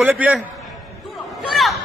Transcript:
Ponle el pie.